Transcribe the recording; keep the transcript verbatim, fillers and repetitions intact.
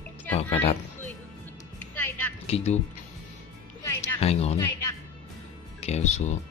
Vào cài đặt, kích đúp hai ngón này, kéo xuống.